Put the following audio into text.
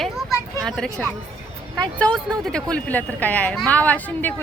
आता रिक्षात बस. काय चवच नव्हती त्या कुल्फीला तर काय आहे मावा शिंदे.